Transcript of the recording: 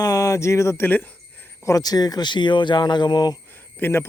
ജീവിതത്തിൽ കുറച്ച് കൃഷിയോ ചാണകമോ പിന്നെ.